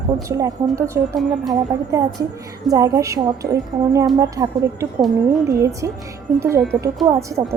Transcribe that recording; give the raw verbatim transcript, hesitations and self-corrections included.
ছিল। এখন তো যেহেতু আমরা ভাড়া বাড়িতে আছি, জায়গা শর্ট, ওই কারণে আমরা ঠাকুর একটু কমিয়েই দিয়েছি, কিন্তু যতটুকু আছে তত।